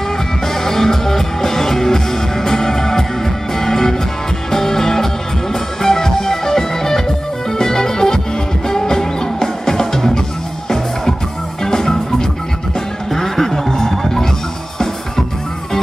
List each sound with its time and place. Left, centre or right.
0.6 s music: centre
11.6 s music: centre